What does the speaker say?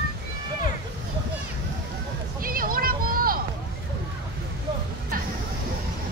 이리 오라고.